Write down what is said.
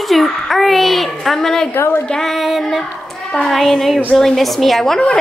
All right, I'm going to go again. Bye, I know you really miss me. I wonder what